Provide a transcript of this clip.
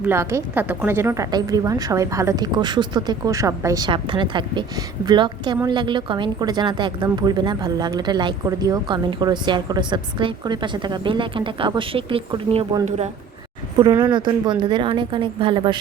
ব্লগে। ততক্ষণের জন্য টাটা এভরিওয়ান, সবাই ভালো থেকো, সুস্থ থেকো, সবাই সাবধানে থাকবে। ব্লগ কেমন লাগলো কমেন্ট করে জানাতে একদম ভুলবে না। ভালো লাগলে একটা লাইক করে দিও, কমেন্ট করো, শেয়ার করো, সাবস্ক্রাইব করে পাশে থাকা বেল আইকনটাকে অবশ্যই ক্লিক করে নিও বন্ধুরা। পুরনো নতুন বন্ধুদের অনেক অনেক ভালোবাসা।